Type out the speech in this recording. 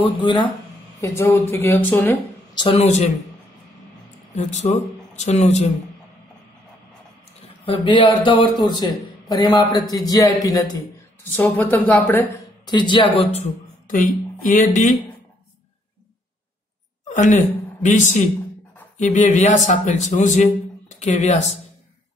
14 ગુણ્યા એ 14 કે 196 semi, 196 semi. હવે બે અર્ધવર્તુળ છે, પણ એમાં આપણે ત્રિજ્યા આપી નથી. તો સૌપ્રથમ તો આપણે ત્રિજ્યા ગોતશું. તો એડી અને બીસી એ બે વ્યાસ આપેલ છે. શું છે? કે વ્યાસ.